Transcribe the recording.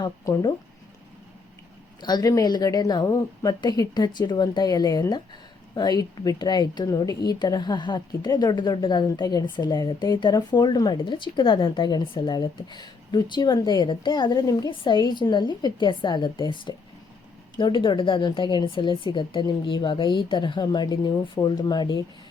ಹಾಕ್ಕೊಂಡು ಅದ್ರ ಮೇಲ್ಗಡೆ ನಾವು ಮತ್ತೆ ಹಿಟ್ಟು ಹಚ್ಚಿರುವಂಥ ಎಲೆಯನ್ನು ಇಟ್ಬಿಟ್ರೆ ಆಯಿತು. ನೋಡಿ, ಈ ತರಹ ಹಾಕಿದರೆ ದೊಡ್ಡ ದೊಡ್ಡದಾದಂಥ ಗೆಣಸೆಲೆ ಆಗುತ್ತೆ. ಈ ಥರ ಫೋಲ್ಡ್ ಮಾಡಿದರೆ ಚಿಕ್ಕದಾದಂಥ ಗೆಣಸೆಲೆ ಆಗುತ್ತೆ. ರುಚಿ ಒಂದೇ ಇರುತ್ತೆ, ಆದರೆ ನಿಮಗೆ ಸೈಜ್ನಲ್ಲಿ ವ್ಯತ್ಯಾಸ ಆಗುತ್ತೆ ಅಷ್ಟೆ. ನೋಡಿ, ದೊಡ್ಡದಾದಂಥ ಗೆಣಸೆಲೆ ಸಿಗುತ್ತೆ ನಿಮಗೆ ಇವಾಗ. ಈ ತರಹ ಮಾಡಿ ನೀವು ಫೋಲ್ಡ್ ಮಾಡಿ.